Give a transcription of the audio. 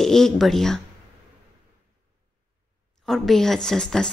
एक बढ़िया और बेहद सस्ता।